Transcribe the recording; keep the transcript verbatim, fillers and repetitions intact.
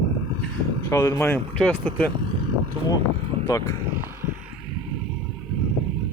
Ще один маємо почистити, тому отак.